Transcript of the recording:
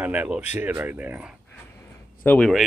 That little shed right there. So we were